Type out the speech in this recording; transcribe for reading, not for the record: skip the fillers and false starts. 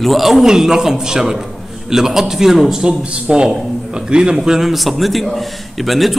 اللي هو أول رقم في الشبكة اللي بحط فيها ال host ات بصفار. فاكرين لما كنا بنعمل subnetting؟ يبقى ال network.